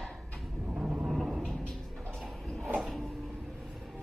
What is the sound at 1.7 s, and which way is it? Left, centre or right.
Music, centre.